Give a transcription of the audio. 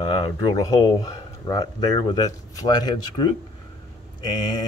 Drilled a hole right there with that flathead screw. And